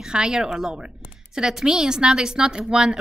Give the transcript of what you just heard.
Higher or lower. So that means now there's not one